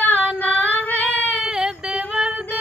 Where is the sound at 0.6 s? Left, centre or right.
Left.